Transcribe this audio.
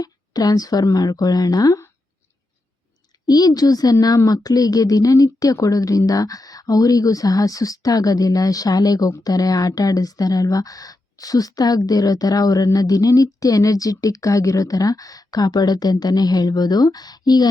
Transfer ಮಾಡ್ಕೊಳ್ಳೋಣ. ಈ ಜ್ಯೂಸನ್ನು ಮಕ್ಕಳಿಗೆ ದಿನನಿತ್ಯ ಕೊಡೋದ್ರಿಂದ ಅವರಿಗೂ ಸಹ ಸುಸ್ತಾಗೋದಿಲ್ಲ. ಶಾಲೆಗೆ ಹೋಗ್ತಾರೆ, ಆಟ ಆಡಿಸ್ತಾರಲ್ವ, ಸುಸ್ತಾಗದೇ ಇರೋ ಥರ ಅವರನ್ನು ದಿನನಿತ್ಯ ಎನರ್ಜೆಟಿಕ್ ಆಗಿರೋ ಥರ ಕಾಪಾಡುತ್ತೆ ಅಂತಲೇ ಹೇಳ್ಬೋದು. ಈಗ.